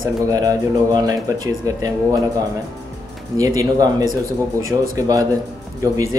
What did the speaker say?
वगैरह जो लोग ऑनलाइन परचेज़ करते हैं वो वाला काम है। ये तीनों काम में से उसको पूछो। उसके बाद जो वीज़े।